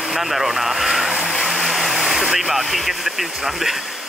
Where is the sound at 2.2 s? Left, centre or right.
Centre.